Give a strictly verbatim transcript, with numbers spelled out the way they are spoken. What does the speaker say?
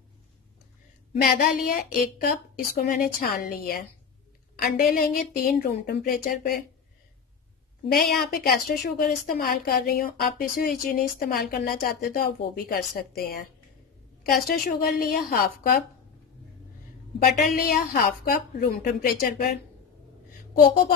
मैदा लिया एक कप, इसको मैंने छान लिया है। अंडे लेंगे तीन रूम टेम्परेचर पे। मैं यहाँ पे कैस्टर शुगर इस्तेमाल कर रही हूँ, आप पिसी हुई चीनी इस्तेमाल करना चाहते तो आप वो भी कर सकते हैं। कैस्टर शुगर लिया half cup, butter लिया half cup room temperature पर, कोको।